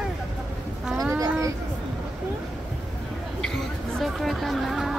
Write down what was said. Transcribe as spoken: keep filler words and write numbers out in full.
Ah. Super ka na.